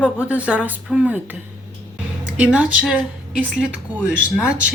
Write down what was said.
Буде зараз помити. Іначе і слідкуєш, наче.